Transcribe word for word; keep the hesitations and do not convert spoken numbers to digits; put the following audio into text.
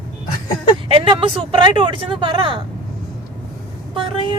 എന്റെ അമ്മ സൂപ്പറായിട്ട് ഓടിച്ചെന്ന് പറ. പറയ.